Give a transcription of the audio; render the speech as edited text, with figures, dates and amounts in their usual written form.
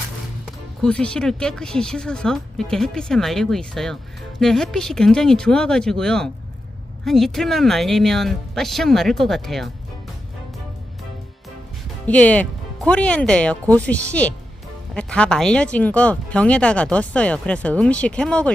고수씨를 깨끗이 씻어서 이렇게 햇빛에 말리고 있어요. 근데 햇빛이 굉장히 좋아가지고요. 한 이틀만 말리면 바싹 마를 것 같아요. 이게 coriander예요. 고수씨. 다 말려진 거 병에다가 넣었어요. 그래서 음식 해먹을.